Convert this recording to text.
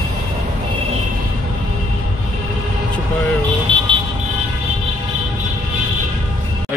축하해요.